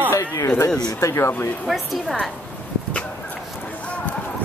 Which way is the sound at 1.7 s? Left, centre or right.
Centre.